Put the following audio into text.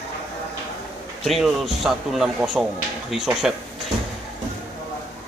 Trail 160 Risoset.